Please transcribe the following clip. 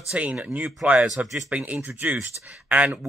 13 new players have just been introduced and will